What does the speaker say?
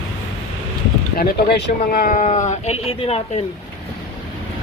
Yan, ito guys yung mga LED natin.